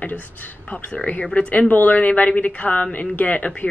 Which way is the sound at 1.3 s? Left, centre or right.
Left.